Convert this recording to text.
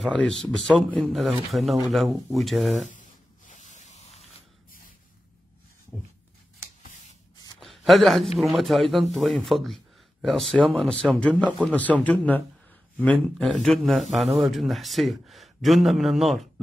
فعليه بالصوم إن له فإنه له وجاء. هذه الأحاديث برمتها أيضا تبين فضل الصيام، أن الصيام جنة. قلنا الصيام جنة من جنة معنوية، جنة حسية، جنة من النار.